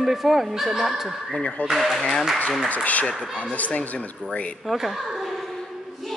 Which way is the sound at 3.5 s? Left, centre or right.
Left.